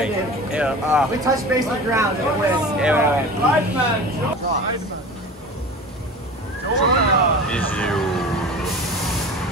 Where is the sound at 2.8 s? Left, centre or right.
Centre.